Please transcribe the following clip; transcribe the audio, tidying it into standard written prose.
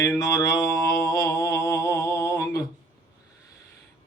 નો રંગ.